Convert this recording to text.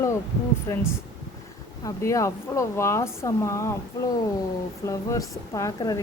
பூ ஃப்ரெண்ட்ஸ், அப்படியே அவ்வளோ வாசமாக, அவ்வளோ ஃப்ளவர்ஸ் பார்க்குறதுக்கு.